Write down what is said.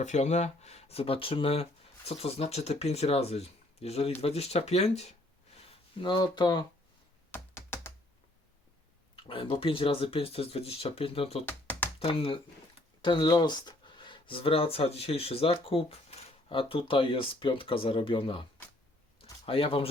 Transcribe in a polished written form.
Trafione. Zobaczymy, co to znaczy te 5 razy. Jeżeli 25, no to, bo 5 razy 5 to jest 25, no to ten lost zwraca dzisiejszy zakup, a tutaj jest piątka zarobiona. A ja Wam